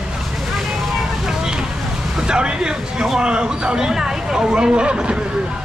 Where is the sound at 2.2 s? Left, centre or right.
Right.